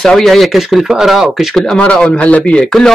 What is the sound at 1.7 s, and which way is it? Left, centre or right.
Speech, centre.